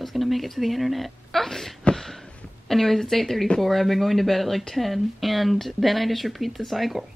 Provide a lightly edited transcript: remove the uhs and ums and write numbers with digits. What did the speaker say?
I was gonna make it to the internet. Anyways, it's 8:34. I've been going to bed at like 10, and then I just repeat the cycle.